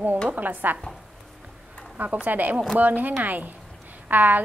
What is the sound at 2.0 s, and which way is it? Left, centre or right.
A woman's voice, right.